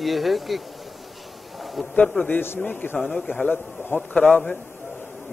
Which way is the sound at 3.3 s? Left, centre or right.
Left.